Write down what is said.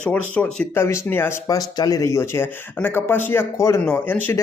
1627ની આસપાસ ચાલી રહ્યો છે અને કપાસિયા ખોળનો એનસીડેક્સ.